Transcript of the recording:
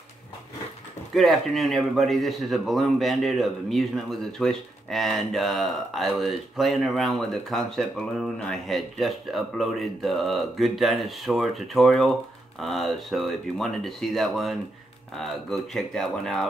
Good afternoon, everybody. This is a Balloon Bandit of Amusement with a Twist, and I was playing around with a concept balloon. I had just uploaded the Good Dinosaur tutorial, so if you wanted to see that one, go check that one out.